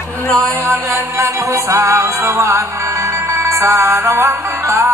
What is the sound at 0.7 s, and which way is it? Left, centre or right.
Music, right.